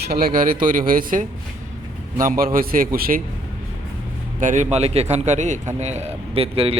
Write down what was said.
সালে গাড়ি তৈরি হয়েছে, নাম্বার হয়েছে 21-এই। গাড়ির মালিক এখানকারই, এখানে বেত গাড়ি।